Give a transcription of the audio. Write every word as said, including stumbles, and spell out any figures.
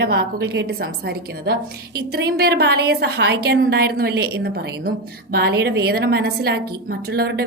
വാക്കുകൾ കേട്ട് സംസാരിക്കുന്നത്. ഇത്രയും പേർ ബാലയെ സഹായിക്കാനുണ്ടായിരുന്നുവല്ലേ എന്ന് പറയുന്നു. ബാലയുടെ വേദന മനസ്സിലാക്കി മറ്റുള്ളവരുടെ.